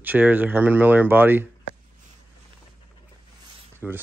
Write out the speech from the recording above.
Chair is a Herman Miller Embody. Give it a